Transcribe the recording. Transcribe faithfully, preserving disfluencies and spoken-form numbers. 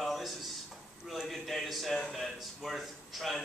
This is a really good data set that's worth trying.